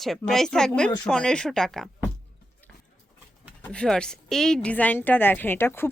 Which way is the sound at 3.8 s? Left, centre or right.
Centre.